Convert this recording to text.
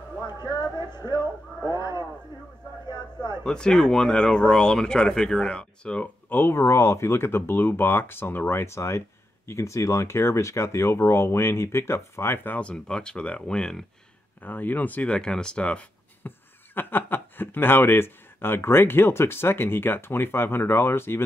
Loncarevich, Hill. Let's see who won that overall. I'm going to try to figure it out. So overall, if you look at the blue box on the right side, you can see Loncarevich got the overall win. He picked up 5,000 bucks for that win. You don't see that kind of stuff nowadays. Greg Hill took second. He got $2,500, even